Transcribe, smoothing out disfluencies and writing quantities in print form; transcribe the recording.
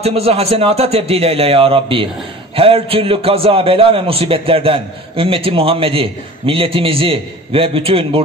Hasenata tebdil eyle ya Rabbi. Her türlü kaza, bela ve musibetlerden ümmeti Muhammed'i, milletimizi ve bütün